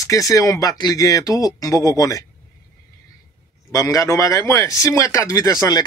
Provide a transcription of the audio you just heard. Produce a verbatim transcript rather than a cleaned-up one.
Èske se yon bak li genyen tou, m poko konnen. Ban m gade yon bagay mwen, si mwen kat vitès anlè.